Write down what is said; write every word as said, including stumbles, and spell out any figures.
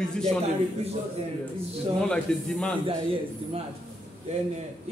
They can requisition, uh, Yes. It's more like a demand. That, yes, demand. Then uh,